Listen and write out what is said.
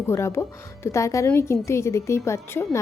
ঘোরাবো। তো তার কারণে কিন্তু এই যে দেখতেই পাচ্ছ।